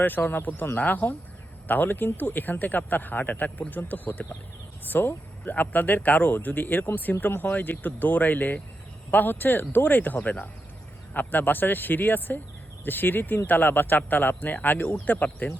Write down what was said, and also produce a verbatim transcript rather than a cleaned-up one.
শরণাপন্ন না হন, তাহলে কিন্তু এখান থেকে আপনার হার্ট অ্যাটাক পর্যন্ত হতে পারে। সো আপনাদের কারো যদি এরকম সিমটম হয় যে একটু দৌড়াইলে, বা হচ্ছে দৌড়াইতে হবে না, আপনার বাসায় যে সিঁড়ি আছে, যে সিঁড়ি তিনতলা বা চারতলা আপনি আগে উঠতে পারতেন।